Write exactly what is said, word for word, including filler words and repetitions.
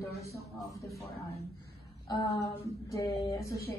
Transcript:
Dorsum of the forearm. Um, the association.